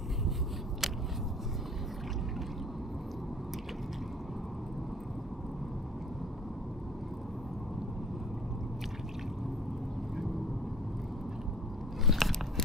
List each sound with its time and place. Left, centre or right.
12.1 s biting: centre